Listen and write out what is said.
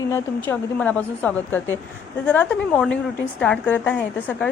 तुमचे अगदी मनापासून स्वागत करते. तर जरा आता मी morning routine start करत आहे. तर सकाळी.